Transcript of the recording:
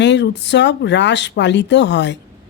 উৎসব রাস পালিত হয়।